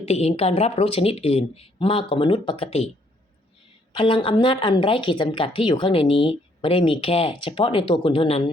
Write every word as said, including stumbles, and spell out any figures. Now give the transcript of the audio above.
ติแห่งการรับรู้ชนิดอื่นมากกว่ามนุษย์ปกติ พลังอำนาจอันไร้ขีดจำกัดที่อยู่ข้างในนี้ไม่ได้มีแค่เฉพาะในตัวคุณเท่านั้น